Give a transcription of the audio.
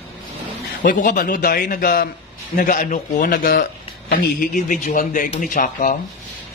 Way ko kabalo dai naga ano ko, naga pangihi gid videohan dai ko ni Chaka.